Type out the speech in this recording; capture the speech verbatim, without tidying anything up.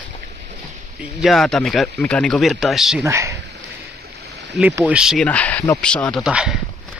Jäätä, mikä, mikä niinku virtaisi siinä, lipuisi siinä nopsaa tota.